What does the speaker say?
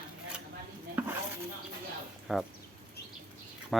ครับ มา